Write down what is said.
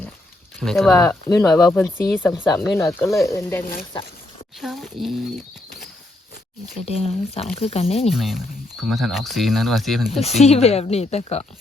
แต่ว่ามิวหน่อยว่าเพิ่นสีซ้ำๆมิวหน่อยก็เลยเอิ้นแดงหลังซ้ำช้ำอีกนี่ก็แดงหลังซ้ำคือกันเด้นี่ แม่นเพิ่นมาทันออกสีนะหรือว่าสีเพิ่นเป็น สีแบบนี้แต่ก็